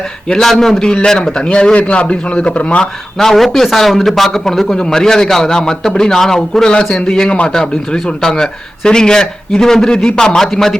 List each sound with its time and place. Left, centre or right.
0.8 s a man's voice: left
3.2 s a man's voice: centre